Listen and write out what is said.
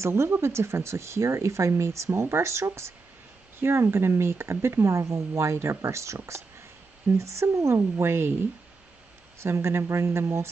It's a little bit different. So here, if I made small brush strokes, here I'm going to make a bit more of a wider brush strokes in a similar way. So I'm going to bring the most